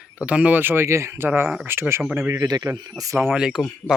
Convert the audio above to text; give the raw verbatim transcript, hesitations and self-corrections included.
তো ধন্যবাদ সবাইকে যারা কষ্ট করে সম্পূর্ণ ভিডিওটি দেখলেন। আসসালামু আলাইকুম।